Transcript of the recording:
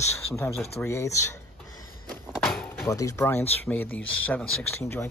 Sometimes they're 3/8. But these Bryants made these 7/16 joints.